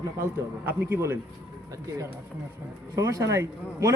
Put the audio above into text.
আপনার পালতে হবে। আপনি কি বলেন? সমস্যা নাই। মনে।